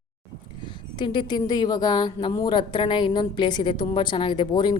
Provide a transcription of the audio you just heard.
ತಿಂಡಿ ತಿಂದು ಇವಾಗ ನಮ್ಮೂರ ಹತ್ರನೇ ಇನ್ನೊಂದು ಪ್ಲೇಸ್ ಇದೆ, ತುಂಬ ಚೆನ್ನಾಗಿದೆ, ಬೋರಿನ.